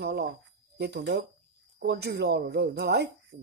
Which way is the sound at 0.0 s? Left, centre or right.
Right.